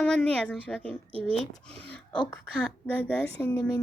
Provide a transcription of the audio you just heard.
Zaman ne yazmış bakayım. Evet. Ok gaga sen de.